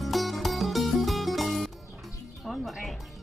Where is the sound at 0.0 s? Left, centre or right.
Centre.